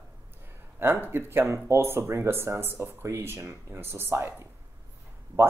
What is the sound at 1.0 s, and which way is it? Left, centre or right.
Speech, right.